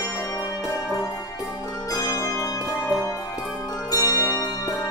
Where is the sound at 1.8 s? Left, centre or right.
Left.